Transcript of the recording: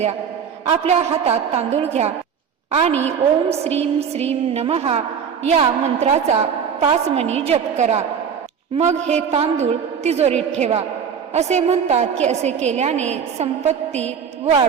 आपल्या हातात तांदूळ घ्या आणि ओम श्रीम श्रीम नमहा या मंत्राचा 5 मणी जप करा. मग हे तांदूळ तिजोरीत ठेवा. असे म्हणतात की असे केल्याने संपत्ती वाढ.